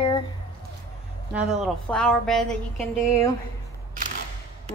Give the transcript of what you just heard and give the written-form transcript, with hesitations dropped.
Another little flower bed that you can do.